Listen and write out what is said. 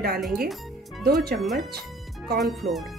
डालेंगे 2 चम्मच कॉर्नफ्लोर।